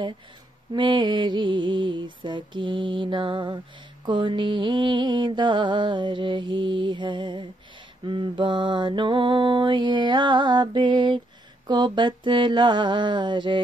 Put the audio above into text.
मेरी सकीना को नींद आ रही है। बानो ये आबिद को बतला।